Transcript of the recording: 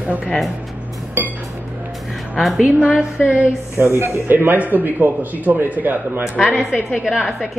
Okay. I beat my face. Kelly, it might still be cold because she told me to take out the microwave. I didn't say take it out. I said,